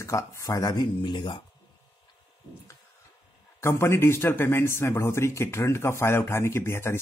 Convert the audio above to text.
का फायदा भी मिलेगा। Company digital payments में बढ़ोतरी के ट्रेंड का फायदा उठाने की बेहतर।